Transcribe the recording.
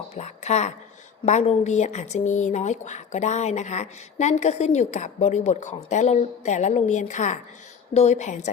หลักค่ะ บางโรงเรียนอาจจะมีน้อยกว่าก็ได้นะคะ นั่นก็ขึ้นอยู่กับบริบทของแต่ละโรงเรียนค่ะ โดยแผนจัด